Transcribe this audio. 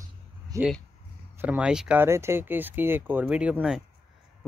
ये फरमाइश कर रहे थे कि इसकी एक और वीडियो बनाएं।